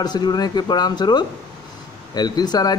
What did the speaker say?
से जुड़ने के परिणाम स्वरूप एल्किल साइनाइड।